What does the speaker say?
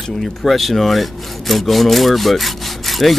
So when you're pressing on it, don't go nowhere, but it ain't.